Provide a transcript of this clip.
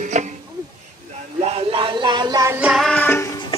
La la la la la.